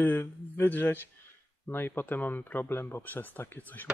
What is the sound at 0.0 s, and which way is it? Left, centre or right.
Speech, left.